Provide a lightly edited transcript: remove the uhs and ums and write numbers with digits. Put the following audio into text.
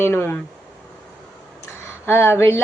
నేను.